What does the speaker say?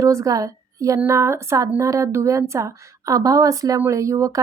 रोजगार यांना साधणाऱ्या दुव्यांचा अभाव असल्यामुळे युवकांनी.